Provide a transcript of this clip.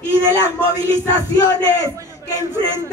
Y de las movilizaciones que enfrentamos.